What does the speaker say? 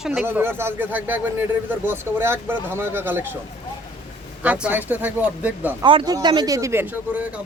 দেখবো। ভিউয়ার্স, আজকে থাকবে একবার নেটের ভিতর গস কাপড় একবারে ধামাকা কালেকশন। প্রাইসটা থাকবে অর্ধেক দাম। অর্ধেক দামে দিয়ে দিবেন। 250 করে।